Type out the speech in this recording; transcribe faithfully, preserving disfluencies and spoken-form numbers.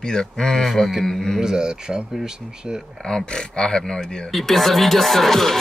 Be the The fucking, what is that, a trumpet or some shit? I don't, I have no idea. Pensavi di essere.